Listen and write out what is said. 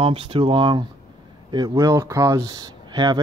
Pumps too long, it will cause havoc.